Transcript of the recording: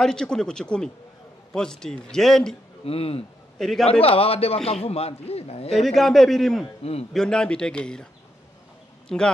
100% positive gyendi. Ebigambo Waliwo ababadde bakavuma nti "Eh, naye." Ebigambo ebirimu byonna mbitegeera nga.